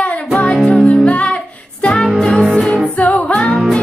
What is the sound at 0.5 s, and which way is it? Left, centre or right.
Music, centre.